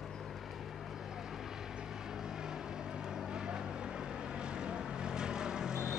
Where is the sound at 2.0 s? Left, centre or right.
Centre.